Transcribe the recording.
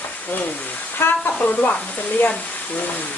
อืม ถ้าสับปะรดหวานมันจะเลี่ยน อืม